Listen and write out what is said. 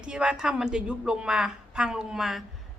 ที่ว่าถ้ำมันจะยุบลงมาพังลงมา